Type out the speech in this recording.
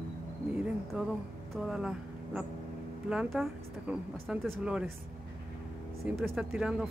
Miren toda la planta está con bastantes flores. Siempre está tirando.